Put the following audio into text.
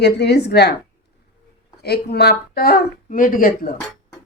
घेतली 20 ग्रॅम. एक मापटं मीठ घेतलं.